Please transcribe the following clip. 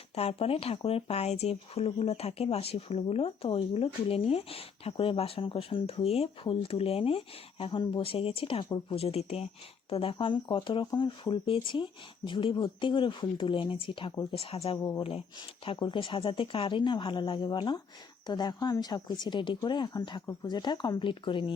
তারপরে ঠাকুরের পায়ে যে ফুলগুলো থাকে, বাসি ফুলগুলো, তো ওইগুলো তুলে নিয়ে ঠাকুরের বাসন কোসন ধুয়ে ফুল তুলে এনে এখন বসে গেছি ঠাকুর পুজো দিতে। তো দেখো আমি কত রকমের ফুল পেয়েছি, ঝুড়ি ভর্তি করে ফুল তুলে এনেছি ঠাকুরকে সাজাবো বলে। ঠাকুরকে সাজাতে কারই না ভালো লাগে বলো? তো দেখো আমি সব কিছু রেডি করে এখন ঠাকুর পুজোটা কমপ্লিট করে নিই।